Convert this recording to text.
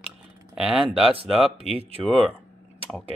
And that's the picture. Okay.